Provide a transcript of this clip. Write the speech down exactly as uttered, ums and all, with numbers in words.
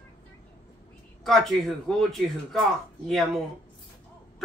Có chỉ hử cú chỉ hử có nhà mù.